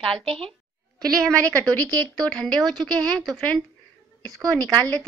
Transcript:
निकालते हैं। चलिए हमारे कटोरी केक तो ठंडे हो चुके हैं, तो फ्रेंड्स इसको निकाल लेते।